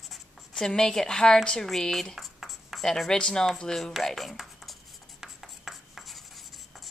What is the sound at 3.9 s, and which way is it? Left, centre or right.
Writing, centre.